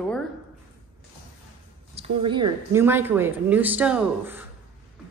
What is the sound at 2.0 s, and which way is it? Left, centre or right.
A woman's voice, centre.